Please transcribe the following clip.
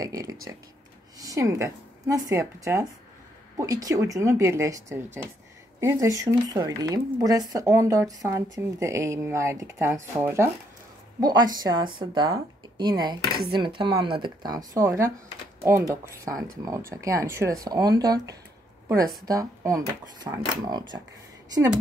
Gelecek. Şimdi nasıl yapacağız? Bu iki ucunu birleştireceğiz. Bir de şunu söyleyeyim. Burası 14 santimde eğim verdikten sonra bu aşağısı da yine çizimi tamamladıktan sonra 19 santim olacak. Yani şurası 14, burası da 19 santim olacak. Şimdi